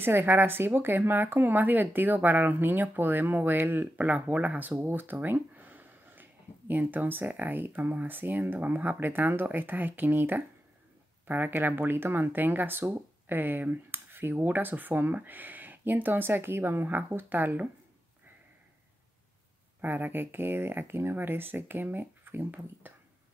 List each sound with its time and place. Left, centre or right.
0.0 s speech: right
4.8 s a sound: right
6.7 s speech: right
19.8 s speech: right